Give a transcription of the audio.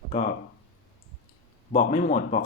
ก็ บอกไม่หมดบอก